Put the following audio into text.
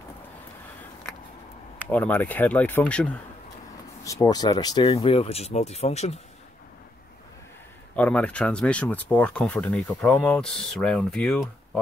Automatic headlight function, sports leather steering wheel, which is multifunction. Automatic transmission with sport, comfort and eco pro modes, surround view.